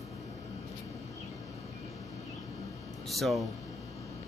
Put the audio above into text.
So.